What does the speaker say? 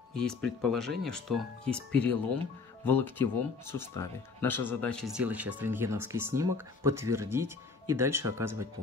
Есть предположение, что есть перелом в локтевом суставе. Наша задача сделать сейчас рентгеновский снимок, подтвердить и дальше оказывать помощь.